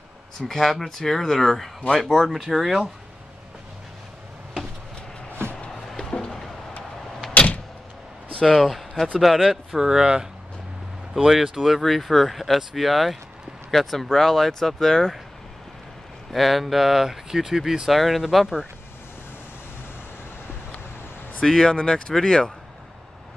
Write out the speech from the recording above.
Some cabinets here that are whiteboard material. So that's about it for the latest delivery for SVI. Got some brow lights up there and Q2B siren in the bumper. See you on the next video.